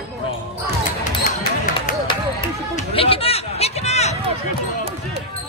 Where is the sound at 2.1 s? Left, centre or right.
Centre.